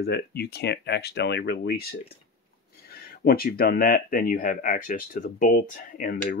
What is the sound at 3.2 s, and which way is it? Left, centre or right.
Speech, left.